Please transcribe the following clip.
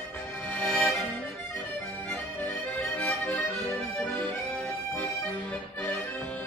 (no speech)